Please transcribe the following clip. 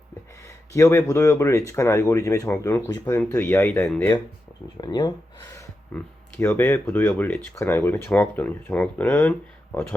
네. 기업의 부도 여부를 예측한 알고리즘의 정확도는 90% 이하이다인데요. 잠시만요. 기업의 부도 여부를 예측한 알고리즘의 정확도는요. 정확도는